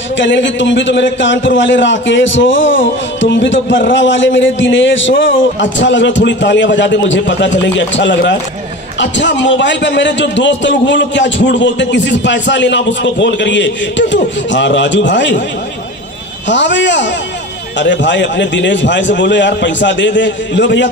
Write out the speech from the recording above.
कहने लगे तुम भी तो मेरे कानपुर वाले राकेश हो, तुम भी तो बर्रा वाले मेरे दिनेश हो। अच्छा लग रहा है, थोड़ी तालियां बजा दे, मुझे पता चलेगी अच्छा लग रहा है। अच्छा, मोबाइल पे मेरे जो दोस्त लोग वो लोग क्या झूठ बोलते हैं, किसी से पैसा लेना आप उसको फोन करिए, हाँ राजू भाई, हाँ भैया, अरे भाई अपने दिनेश भाई से बोलो यार पैसा दे दे, लो भैया।